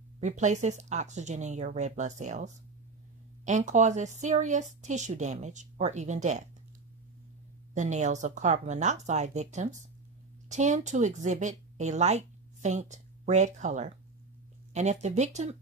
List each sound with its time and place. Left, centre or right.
0.2 s a woman's voice: right
7.7 s a woman's voice: right